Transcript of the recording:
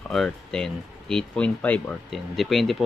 Or 10. 8.5 or 10. Depende po.